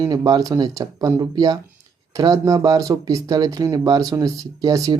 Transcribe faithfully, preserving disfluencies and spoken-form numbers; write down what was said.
લઈને બારસો ને છપ્પન રૂપિયા, થરાદમાં બારસો પિસ્તાળીસથી લઈને બારસો ને સિત્યાસી.